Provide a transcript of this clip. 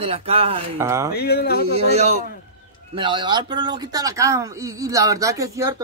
De la caja. Y yo, me la voy a llevar, pero le voy a quitar la caja. Y la verdad que es cierto.